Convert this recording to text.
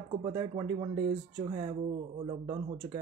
आपको पता है 21 डेज़ जो है वो लॉकडाउन हो चुका है।